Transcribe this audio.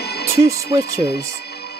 Two switchers.